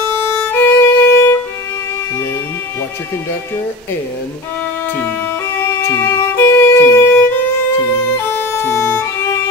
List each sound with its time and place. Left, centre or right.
0.2 s violin: left
5.9 s music: left
8.4 s music: left